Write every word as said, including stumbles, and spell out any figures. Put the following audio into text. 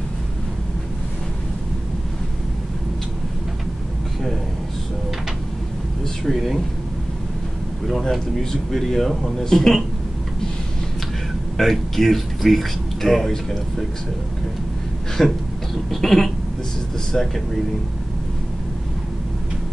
Okay, so this reading, we don't have the music video on this one. I can fix that. Oh, he's gonna fix it, okay. This is the second reading.